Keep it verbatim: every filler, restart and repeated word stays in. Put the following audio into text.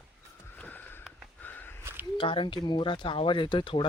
कारण की मोराचा आवाज येतोय थोडा.